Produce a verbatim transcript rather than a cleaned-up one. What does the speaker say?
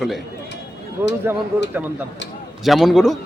আসলে? গরু যেমন গরু তেমন দাম। যেমন গরু।